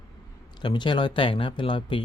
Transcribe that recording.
แต่ไม่ใช่รอยแตกนะ เป็นรอยปริ